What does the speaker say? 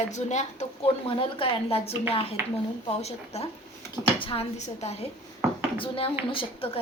जुन्या तर कोण म्हणल का यांना जुन्या आहेत म्हणून? पाहू शकता किती छान दिसत आहे. जुन्या म्हणू शकतो का?